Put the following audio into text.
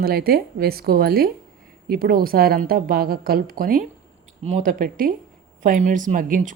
అయితే వేసుకోవాలి. ఇప్పుడు ఒకసారి అంతా బాగా కలుపుకొని మూత పెట్టి 5 మినిట్స్ మగ్గించు.